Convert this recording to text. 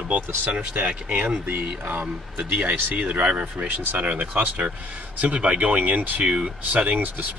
Both the CentreStack and the DIC, the Driver Information Center, and the cluster, simply by going into Settings,